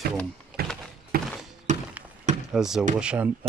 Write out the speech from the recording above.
هزه وشان.